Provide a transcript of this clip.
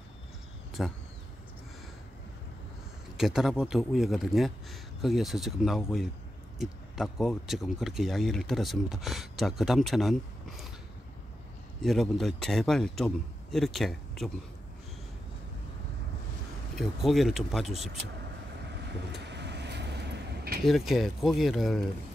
자, 게타라보트 우에거든요. 거기에서 지금 나오고 있다고 지금 그렇게 이야기를 들었습니다. 자, 그 다음 차는 여러분들 제발 좀 이렇게 좀 고개를 좀 봐주십시오. 여러분들. 이렇게 고개를.